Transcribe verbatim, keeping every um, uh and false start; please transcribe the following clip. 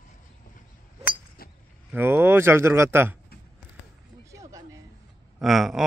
오, 잘 들어갔다. 뭐 쉬어가네. 어, 어.